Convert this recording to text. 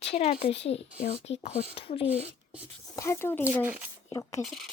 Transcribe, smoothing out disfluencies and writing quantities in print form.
칠하듯이 여기 겉투리, 테두리를 이렇게.